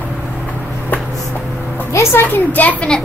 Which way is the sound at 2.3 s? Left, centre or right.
Left.